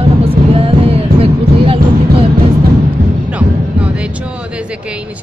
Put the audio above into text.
La posibilidad de recurrir a algún tipo de préstamo? No, de hecho, desde que inició